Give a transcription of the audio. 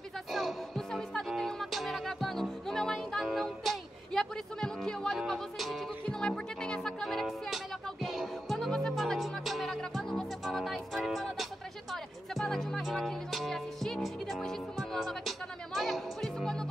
Improvisação. No seu estado tem uma câmera gravando, no meu ainda não tem. E é por isso mesmo que eu olho pra vocês e digo que não é porque tem essa câmera que você é melhor que alguém. Quando você fala de uma câmera gravando, você fala da história e fala da sua trajetória. Você fala de uma rima que eles vão te assistir e depois disso, mano, ela vai ficar na memória. Por isso quando